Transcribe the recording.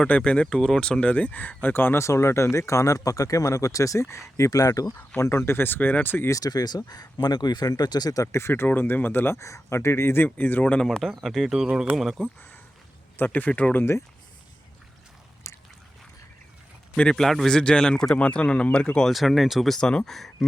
Out అయిపోయింది. Two roads ఉండేది, అది corner sold out అయింది. కార్నర్ పక్కకే మనకు వచ్చేసి ఈ plot 125 square yards, east face. మనకు ఈ ఫ్రంట్ వచ్చేసి 30 ఫీట్ రోడ్ ఉంది మధ్యలో. అటు ఇటు ఇది రోడ్ అనమాట. అటు ఇటు రోడ్ మనకు 30 ఫీట్ రోడ్ ఉంది. మీరు ఈ ప్లాట్ విజిట్ చేయాలనుకుంటే మాత్రం నా నెంబర్కి కాల్ చేయండి, నేను చూపిస్తాను.